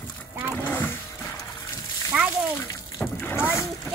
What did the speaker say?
Daddy. Daddy. What is